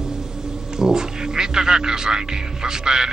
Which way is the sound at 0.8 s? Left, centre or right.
Right.